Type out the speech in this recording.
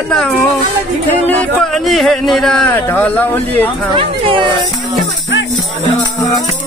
तिमी पनि हेर्ने ढलौली ठाउँ।